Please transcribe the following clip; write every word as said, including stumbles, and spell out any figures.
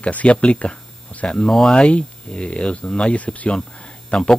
Sí aplica, o sea, no hay, eh, no hay excepción. Tampoco.